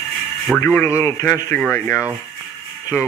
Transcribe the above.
We're doing a little testing right now. So